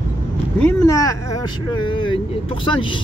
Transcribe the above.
Мин менә 90.